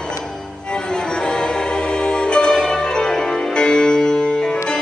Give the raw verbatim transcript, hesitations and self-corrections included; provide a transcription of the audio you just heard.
(no speech)